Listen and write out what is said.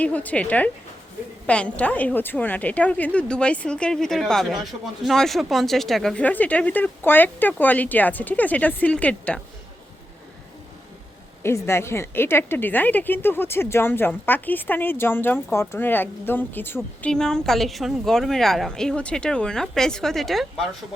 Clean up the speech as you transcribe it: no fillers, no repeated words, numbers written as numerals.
এই হচ্ছে এটার প্যান্টটা, এই হচ্ছে ওড়নাটা। এটাও কিন্তু দুবাই সিল্কের ভিতরে পাবেন 950 টাকা ভিউয়ার্স। এটার ভিতরে কয়েকটা কোয়ালিটি আছে, ঠিক আছে। এটা সিল্কেরটা, এই দেখেন, এটা একটা ডিজাইন। এটা কিন্তু হচ্ছে জমজম, পাকিস্তানি জমজম কটনের একদম কিছু প্রিমিয়াম কালেকশন, গরমের আরাম। এই হচ্ছে এটার ওড়না। প্রাইস কত এটা?